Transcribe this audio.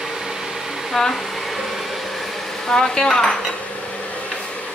好，好了，给我。